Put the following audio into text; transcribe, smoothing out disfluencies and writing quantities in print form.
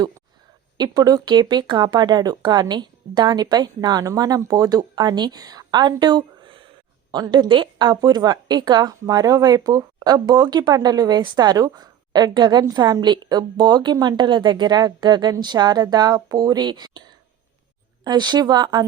ఇప్పుడు కేపీ కాపాడాడు, కానీ దానిపై నా అనుమానం పోదు అని అంటూ ఉంటుంది అపూర్వ. ఇక మరోవైపు భోగి పంటలు వేస్తారు గగన్ ఫ్యామిలీ. భోగి మంటల దగ్గర గగన్, శారద, పూరి, శివ.